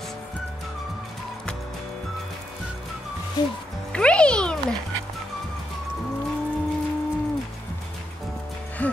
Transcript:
Green.